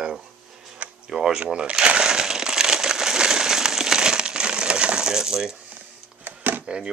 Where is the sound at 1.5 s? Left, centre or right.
Centre.